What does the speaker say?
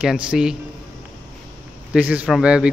Can see this is from where we